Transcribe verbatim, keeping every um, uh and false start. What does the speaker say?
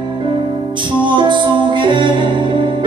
추억 속에.